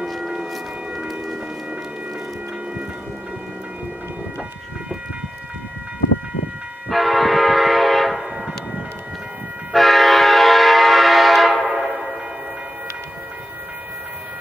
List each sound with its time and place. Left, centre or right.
0.2 s a sound: centre
6.9 s train: centre
8.2 s train: centre
9.7 s train: centre